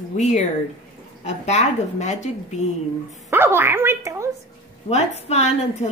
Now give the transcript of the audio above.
Weird. A bag of magic beans. Oh, I want those. What's fun until